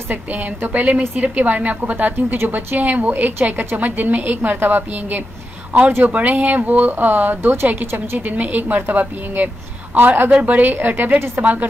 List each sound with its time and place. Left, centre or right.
0.1 s a woman's voice: right
5.7 s a woman's voice: right
8.2 s a woman's voice: right